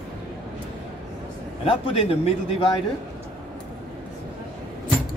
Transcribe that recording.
And I put in the middle divider.